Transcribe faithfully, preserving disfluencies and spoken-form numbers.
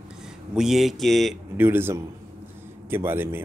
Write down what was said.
वो ये कि ड्यूलिज़म के बारे में।